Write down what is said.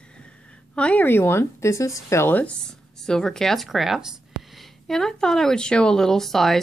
Hi everyone, this is Phyllis, Silvercats Crafts, and I thought I would show a little size